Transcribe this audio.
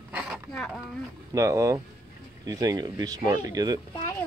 Not long. Not long? Do you think it would be smart to get it? Daddy.